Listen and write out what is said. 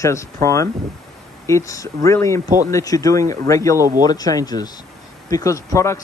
As Prime, it's really important that you're doing regular water changes because products